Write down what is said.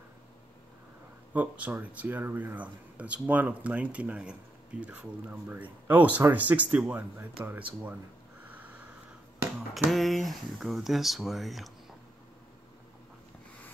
Oh, sorry, it's the other way around. That's 1 of 99. Beautiful numbering. Oh, sorry, 61. I thought it's 1. Okay, you go this way.